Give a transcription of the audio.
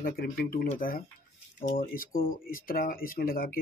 Crimping tool होता है और इसको इस तरह इसमें लगा के।